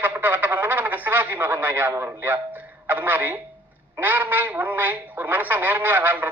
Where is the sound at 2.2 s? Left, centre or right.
Right.